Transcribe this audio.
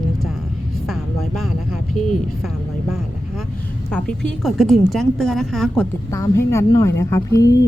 นะจ๊ะ300 บาทนะคะ พี่300 บาทนะคะฝากพี่ๆกดกระดิ่งแจ้งเตือนนะคะ กดติดตามให้นัดหน่อยนะคะพี่